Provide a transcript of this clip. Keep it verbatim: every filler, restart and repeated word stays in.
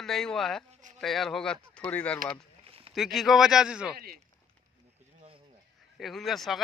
नहीं हुआ है, तैयार होगा थोड़ी देर बाद। তুই কি করবা চাচ্ছিস? এখনকার সকাল।